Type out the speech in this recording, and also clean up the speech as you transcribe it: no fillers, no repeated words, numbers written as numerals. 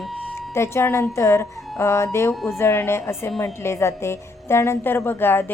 त्याच्यानंतर देव उजळणे असे म्हटले जाते. त्यानंतर बघा.